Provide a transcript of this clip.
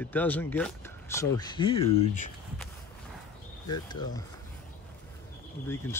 It doesn't get so huge, it would be considered.